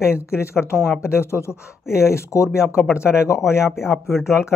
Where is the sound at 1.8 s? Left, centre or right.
Centre.